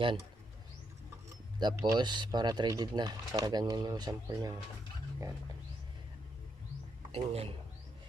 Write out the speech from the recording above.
Yan. Tapos, para threaded na. Para ganyan yung sample niya. Yan. Ganyan.